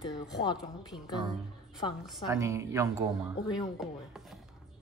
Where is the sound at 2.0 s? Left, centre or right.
Centre.